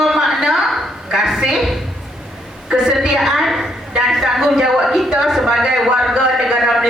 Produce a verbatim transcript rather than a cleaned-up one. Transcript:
Makna kasih, kesetiaan dan tanggungjawab kita sebagai warga negara.